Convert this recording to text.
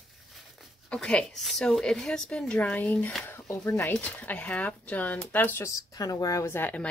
Okay, so it has been drying overnight. I have done, that's just kind of where I was at in my